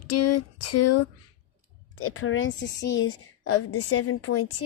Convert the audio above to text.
Due to the parentheses of the 7.2.